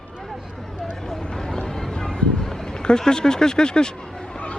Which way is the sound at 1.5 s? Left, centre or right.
Centre.